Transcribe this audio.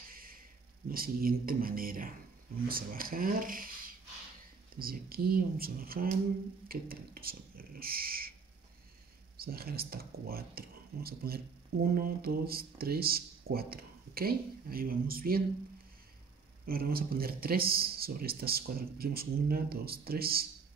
De la siguiente manera. Vamos a bajar. Desde aquí vamos a bajar. ¿Qué tanto? A ver. Vamos a bajar hasta 4. Vamos a poner 1, 2, 3, 4. ¿Ok? Ahí vamos bien. Ahora vamos a poner 3 sobre estas 4 que pusimos. 1, 2, 3.